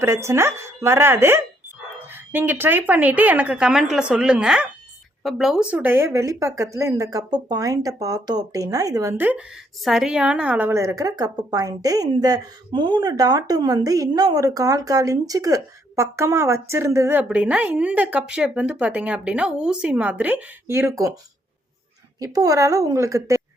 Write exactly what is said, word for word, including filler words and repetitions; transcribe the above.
பிரச்சனை வராது. நீங்கள் ட்ரை பண்ணிவிட்டு எனக்கு கமெண்ட்டில் சொல்லுங்கள். இப்போ ப்ளவுஸுடைய வெளிப்பக்கத்தில் இந்த கப்பு பாயிண்ட்டை பார்த்தோம் அப்படின்னா, இது வந்து சரியான அளவில் இருக்கிற கப்பு பாயிண்ட்டு. இந்த மூணு டாட்டும் வந்து இன்னும் ஒரு கால் கால் இன்ச்சுக்கு பக்கமாக வச்சுருந்தது அப்படின்னா, இந்த கப் ஷேப் வந்து பார்த்திங்க அப்படின்னா ஊசி மாதிரி இருக்கும். இப்போ ஓரளவு உங்களுக்கு.